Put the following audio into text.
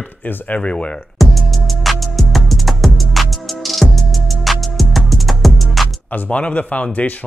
Is everywhere. As one of the foundational